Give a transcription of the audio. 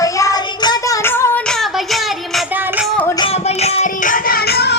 మదానో నా వయ్యారి, మదానో నా వయ్యారి.